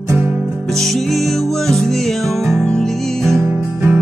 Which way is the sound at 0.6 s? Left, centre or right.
Centre.